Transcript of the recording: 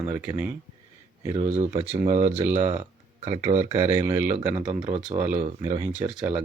అందరికీ. ఈరోజు పశ్చిమ గోదావరి జిల్లా కలెక్టర్ వారి కార్యాలయంలో గణతంత్రోత్సవాలు నిర్వహించారు. చాలా.